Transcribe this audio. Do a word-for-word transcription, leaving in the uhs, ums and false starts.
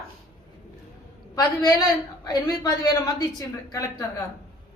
పదివేల ఎనిమిది పదివేల మంది ఇచ్చిండ్రు కలెక్టర్ గారు.